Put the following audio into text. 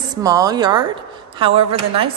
Small yard. However, the nice